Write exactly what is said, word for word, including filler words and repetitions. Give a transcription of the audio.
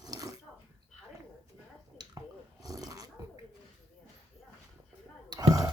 그래서 발음 연습을 할 수 있게 잣말놀이를 준비해왔는데요. 잣말놀이.